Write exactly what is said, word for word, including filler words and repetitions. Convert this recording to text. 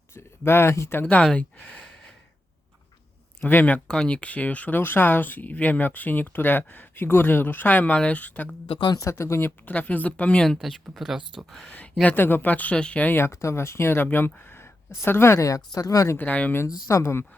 B i tak dalej. Wiem, jak konik się już rusza i wiem, jak się niektóre figury ruszają, ale jeszcze tak do końca tego nie potrafię zapamiętać po prostu. I dlatego patrzę się, jak to właśnie robią serwery, jak serwery grają między sobą.